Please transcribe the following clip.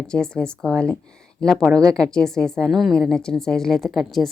చేసి వేసుకోవాలి. ఇలా పొడవుగా కట్ చేసి వేసాను. మీరు నచ్చిన సైజులో అయితే కట్ చేసి.